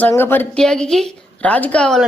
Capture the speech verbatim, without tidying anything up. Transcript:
సంగ పరిత్యాగికి రాజు కావాలంటే.